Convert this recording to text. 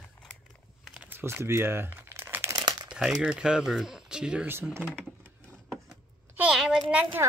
It's supposed to be a tiger cub or cheetah or something. Hey, I was meant to.